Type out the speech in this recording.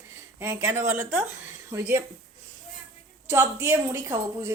হ্যাঁ, কেন বলো তো, ওই যে চপ দিয়ে মুড়ি খাবো পুজো।